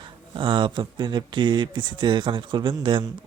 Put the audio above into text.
আপনার পেনড্রাইভটি পিসিতে কানেক্ট করবেন, দেন।